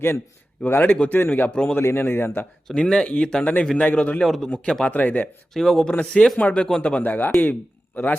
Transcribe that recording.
Again ಇವಾಗ already ಗೊತ್ತಿದೆ ನಿಮಗೆ ಆ ಪ್ರೋಮೋದಲ್ಲಿ ಏನೇನಿದೆ ಅಂತ. ಸೊ ನಿನ್ನೆ ಈ ತಂಡನೇ ವಿನ್ ಆಗಿರೋದ್ರಲ್ಲಿ ಅವ್ರದ್ದು ಮುಖ್ಯ ಪಾತ್ರ ಇದೆ. ಸೊ ಇವಾಗ ಒಬ್ಬರನ್ನ ಸೇಫ್ ಮಾಡಬೇಕು ಅಂತ ಬಂದಾಗ ಈ ರಾಶಿ.